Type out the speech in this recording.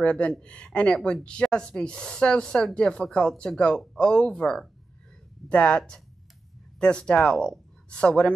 ribbon, and it would just be so, so difficult to go over this dowel. So what I'm